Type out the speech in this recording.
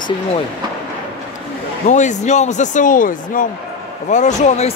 Седьмой. Ну и с днем ЗСУ, с днем Вооруженных.